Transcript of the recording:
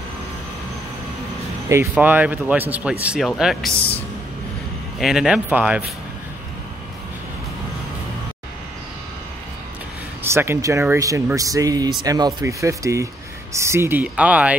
A5 with the license plate CLX, and an M5. Second generation Mercedes ML350 CDI.